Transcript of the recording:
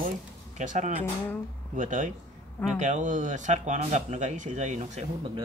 Kéo sát nó này. Vừa tới. Nếu kéo sát quá nó gập, nó gãy sợi dây, nó sẽ hút mực được.